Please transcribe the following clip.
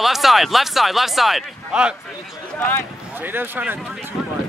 Left side, left side, left side. Jada's trying to do too much.